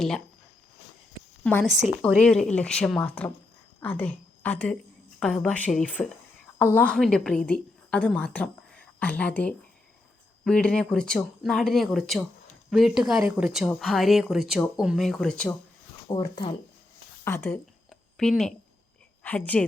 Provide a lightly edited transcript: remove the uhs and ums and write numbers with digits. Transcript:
ഇല്ല. മനസ്സിൽ ഒരേ ഒരു ലക്ഷ്യം മാത്രം, അതെ, അത് കഅബ ഷരീഫ്, അള്ളാഹുവിന്റെ പ്രീതി, അത് മാത്രം. അല്ലാതെ വീടിനെക്കുറിച്ചോ നാടിനെക്കുറിച്ചോ വീട്ടുകാരെക്കുറിച്ചോ ഭാര്യയെക്കുറിച്ചോ ഉമ്മയെക്കുറിച്ചോ ഓർത്താൽ അത് പിന്നെ ഹജ്ജ്.